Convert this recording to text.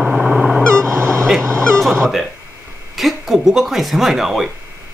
え、ちょっと待って。結構合格範囲狭いな、おい。